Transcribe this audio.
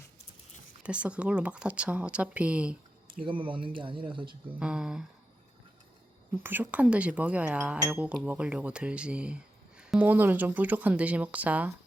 됐어, 그걸로 막 다쳐. 어차피 이것만 먹는 게 아니라서 지금. 어, 부족한 듯이 먹여야 알곡을 먹으려고 들지. 뭐 오늘은 좀 부족한 듯이 먹자.